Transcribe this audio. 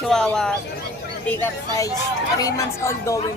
Chihuahua, teacup size, 3 months old going.